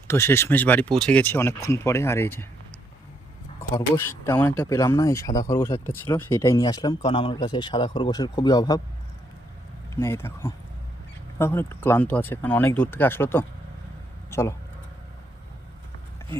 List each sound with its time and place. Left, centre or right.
0.1 s speech: centre
3.6 s speech: centre
10.0 s a man's voice: centre